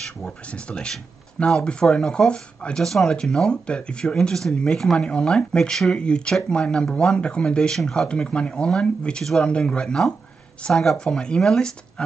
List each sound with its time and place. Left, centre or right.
0.5 s speech: centre
2.8 s speech: centre
8.1 s speech: left
11.1 s speech: centre